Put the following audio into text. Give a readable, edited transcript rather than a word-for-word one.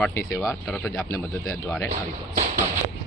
8ની સેવા તરત જ આપને મદદ દ્વારે આવી પહોંચશે. આભાર.